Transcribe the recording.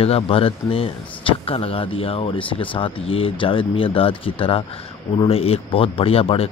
जगह भरत ने छक्का लगा दिया और इसी के साथ ये जावेद मियांदाद की तरह उन्होंने एक बहुत बढ़िया बड़े।